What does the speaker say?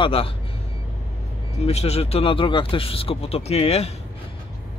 Pada. Myślę, że to na drogach też wszystko potopnieje.